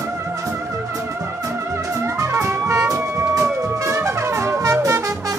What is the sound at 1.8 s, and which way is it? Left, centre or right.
Music, right.